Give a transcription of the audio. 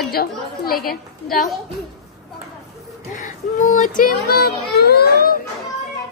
जो लेके जाओ। मोचे बाबू।